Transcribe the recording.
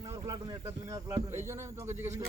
নম্বর প্লাটুনে, একটা 2 নম্বর প্লাটুনে। এই জন্য আমি তোমাকে জিজ্ঞেস।